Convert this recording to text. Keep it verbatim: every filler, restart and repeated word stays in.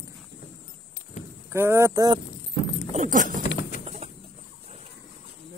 Ketet.